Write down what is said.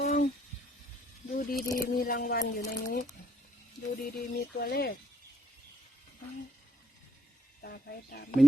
ดูดีๆ มีรางวัลอยู่ในนี้ ดูดีๆ มีตัวเลข ตาไผตามัน